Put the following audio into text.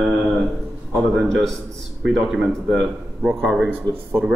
Other than just we documented the rock carvings with photographs.